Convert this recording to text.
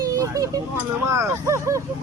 บอกเลยว่า